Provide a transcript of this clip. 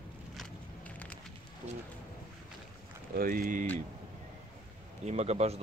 Tu. I ima ga baš.